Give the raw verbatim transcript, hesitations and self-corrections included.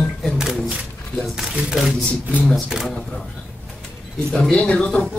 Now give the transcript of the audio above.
Entre las distintas disciplinas que van a trabajar. Y también el otro punto.